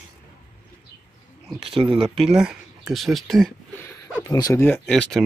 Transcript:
Aquí está el de la pila, que es este. Entonces sería este.